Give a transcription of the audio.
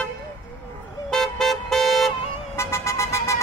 (no speech)